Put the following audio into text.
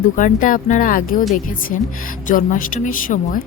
দোকানটা আপনারা আগেও দেখেছেন জন্মাষ্টমীর সময়।